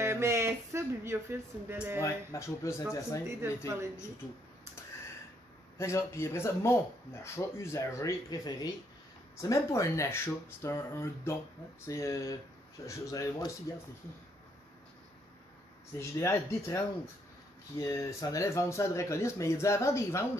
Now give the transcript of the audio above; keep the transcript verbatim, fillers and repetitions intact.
Mais ça, Bibliophile, c'est une belle euh, Ouais, marché aux puces Saint-Hyacinthe, opportunité de vous l'été, parler de lui. Surtout. Fait que ça, puis après ça, mon achat usagé préféré, c'est même pas un achat, c'est un, un don. Hein. C'est, euh, je- je- vous allez voir ici, regarde, c'est écrit. C'est J D R D trente qui euh, s'en allait vendre ça à Dracolis, mais il a dit avant des ventes,